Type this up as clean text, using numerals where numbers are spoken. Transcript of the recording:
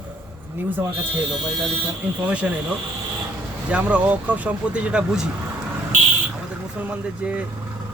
news আমার কাছে এলো বা এটা ইনফরমেশান এলো যে আমরা ওয়াকফ সম্পত্তি যেটা বুঝি, আমাদের মুসলমানদের যে